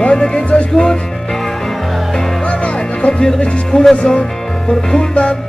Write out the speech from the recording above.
Freunde, geht's euch gut? Alright, da kommt hier ein richtig cooler Song von einem coolen Mann.